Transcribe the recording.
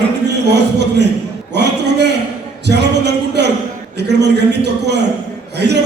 Current బిల్లులు వాసిపోతున్నాయి. వాస్తవంగా చాలా మంది అనుకుంటారు ఇక్కడ మనకి అన్ని తక్కువ, హైదరాబాద్.